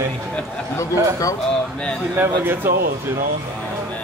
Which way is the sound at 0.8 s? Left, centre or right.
Left.